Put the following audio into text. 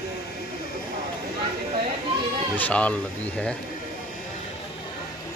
विशाल नदी है।